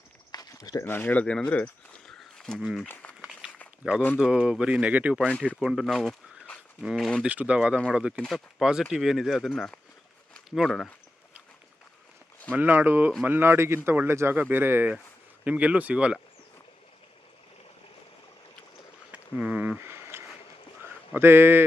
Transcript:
ಅಷ್ಟೇ ನಾನು ಹೇಳೋದೇನೆಂದರೆ, ಯಾವುದೋ ಒಂದು ಬರೀ ನೆಗೆಟಿವ್ ಪಾಯಿಂಟ್ ಇಟ್ಕೊಂಡು ನಾವು ಒಂದಿಷ್ಟು ವಾದ ಮಾಡೋದಕ್ಕಿಂತ ಪಾಸಿಟಿವ್ ಏನಿದೆ ಅದನ್ನು ನೋಡೋಣ. ಮಲೆನಾಡಿಗಿಂತ ಒಳ್ಳೆ ಜಾಗ ಬೇರೆ ನಿಮಗೆಲ್ಲೂ ಸಿಗೋಲ್ಲ. ಅದೇ.